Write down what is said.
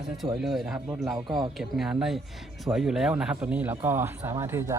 สวยๆเลยนะครับรถเราก็เก็บงานได้สวยอยู่แล้วนะครับ ตัวนี้เราก็สามารถที่จะ